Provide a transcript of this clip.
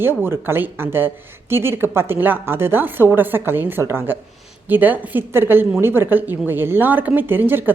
ஒரு கலை அந்த திதி இருக்குது பார்த்தீங்களா, அதுதான் சோடச கலைன்னு சொல்கிறாங்க. இதை சித்தர்கள், முனிவர்கள் இவங்க எல்லாருக்குமே தெரிஞ்சிருக்க.